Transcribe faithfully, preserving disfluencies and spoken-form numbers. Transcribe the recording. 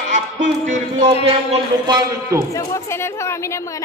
Apung dirbi ope ngol lupa itu. Ngok channel.